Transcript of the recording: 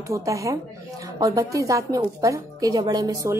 होता है और 32 दांत में ऊपर के जबड़े में 16।